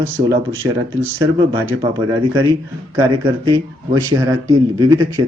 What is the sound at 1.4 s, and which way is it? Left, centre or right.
Speech, centre.